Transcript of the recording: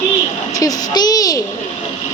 50.